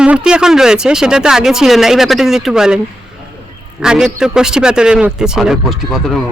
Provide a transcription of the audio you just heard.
মূর্তি এখন রয়েছে, সেটা তো আগে ছিল না, এই ব্যাপারটা যদি একটু বলেন। আগে তো কোষ্ঠী পাথরের মূর্তি ছিল। আগে কোষ্ঠী পাথরের।